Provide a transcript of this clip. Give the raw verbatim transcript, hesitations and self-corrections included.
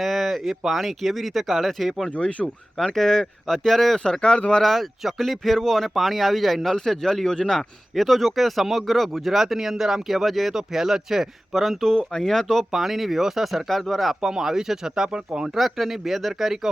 એ પાણી કેવી રીતે કાઢે છે એ પણ જોઈશું, કારણ કે અત્યારે સરકાર દ્વારા ચકલી ફેરવો અને પાણી આવી જાય, નલ સે જલ યોજના, એ તો જો કે સમગ્ર ગુજરાતની અંદર આમ કહેવા જઈએ તો ફેલ જ છે, પરંતુ અહીંયા તો પાણીની વ્યવસ્થા સરકાર દ્વારા આપવામાં આવી છે, છતાં પણ કોન્ટ્રાક્ટરની બેદરકારી.